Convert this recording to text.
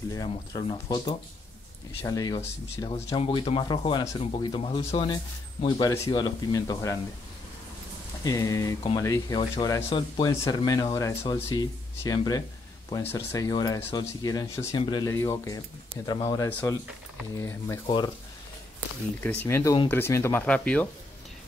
Le voy a mostrar una foto y ya le digo, si las cosechamos un poquito más rojo van a ser un poquito más dulzones, muy parecido a los pimientos grandes. Como le dije, 8 horas de sol, pueden ser menos horas de sol, sí, siempre. Pueden ser 6 horas de sol si quieren. Yo siempre le digo que mientras más horas de sol es mejor el crecimiento, un crecimiento más rápido.